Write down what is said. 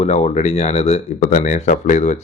Already ഞാനിത് ഇപ്പം തന്നെ ഷഫിൾ ചെയ്ത് വെച്ച്.